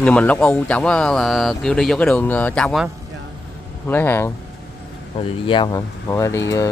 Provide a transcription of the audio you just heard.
Nhưng mình lóc u trọng á là kêu đi vô cái đường trong á. Lấy hàng. Rồi đi giao hả? Rồi đi.